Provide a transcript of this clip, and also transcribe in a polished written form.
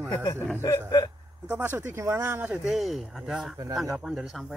Mas. Susah. Untuk Mas Udi gimana, Mas Udi? Ada tanggapan dari sampean?